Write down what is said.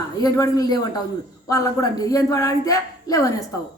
ఏంటి వాడికి లేవంటావు చూడు, వాళ్ళకు కూడా అంటే ఏంటి వాడు అడిగితే లేవనేస్తావు.